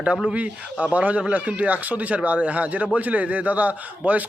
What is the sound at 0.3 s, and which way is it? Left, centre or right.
Speech, right.